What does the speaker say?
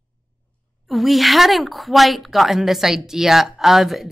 We hadn't quite gotten this idea of